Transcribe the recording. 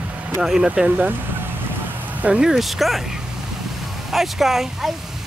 Na inattendan. And here is Sky. Hi, Sky. Hi.